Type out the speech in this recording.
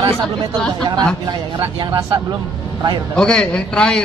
Rasa belum itu yang bilang ya, yang rasa belum terakhir. Oke, yang terakhir.